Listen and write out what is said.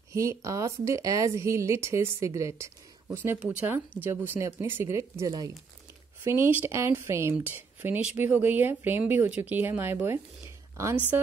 He asked as he lit his cigarette. उसने पूछा जब उसने अपनी सिगरेट जलाई। Finished and framed, finish भी हो गई है, फ्रेम भी हो चुकी है my boy. Answer.